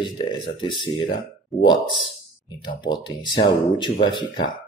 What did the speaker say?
10 à terceira watts. Então, potência útil vai ficar.